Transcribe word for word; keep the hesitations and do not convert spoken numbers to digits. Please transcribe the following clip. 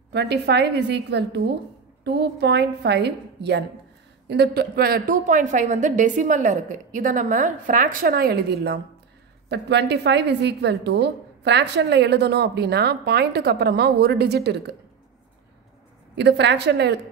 Twenty five is equal to two point five n. இந்த two point five வந்து டெசிமலில் இருக்குது. இதை நம்ம ஃப்ராக்ஷனாக எழுதிடலாம். இப்போ twenty five is equal to ஃப்ராக்ஷனில் எழுதணும் அப்படின்னா பாயிண்ட்டுக்கு அப்புறமா ஒரு டிஜிட் இருக்குது. இது ஃப்ராக்ஷனில்.